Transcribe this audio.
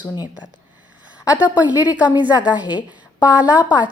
येतात. आता पहिली रिकामी जागा आहे पाला.